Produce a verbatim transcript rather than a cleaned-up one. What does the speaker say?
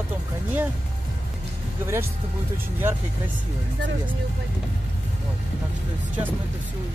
Золотом коне. Говорят, что это будет очень ярко и красиво, интересно. Осторожно, не упади. Вот. Так что сейчас мы это все.